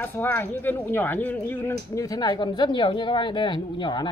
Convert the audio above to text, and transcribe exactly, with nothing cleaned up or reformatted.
Số hai, những cái nụ nhỏ như như như thế này còn rất nhiều như các bác, đây này, nụ nhỏ này.